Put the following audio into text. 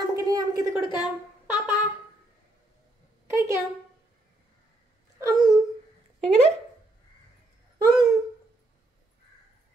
നമുക്കിത് കൊടുക്കാം. പാപ്പാ കഴിക്കാം. എങ്ങനെ?